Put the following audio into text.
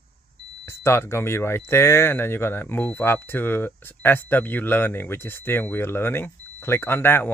Start gonna be right there, and then you're gonna move up to SW Learning, which is steering wheel learning. Click on that one.